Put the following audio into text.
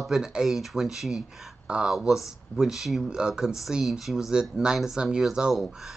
Up in age when she conceived. She was at 90 some years old.